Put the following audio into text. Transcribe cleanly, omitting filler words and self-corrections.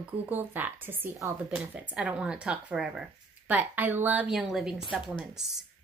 Google that to see all the benefits. I don't want to talk forever, but I love Young Living supplements.